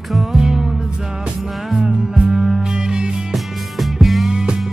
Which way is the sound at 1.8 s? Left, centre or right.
Centre.